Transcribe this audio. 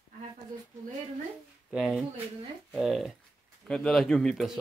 Aí vai fazer os puleiros, né? Tem. Puleiro, né? É. Canto delas dormir, pessoal.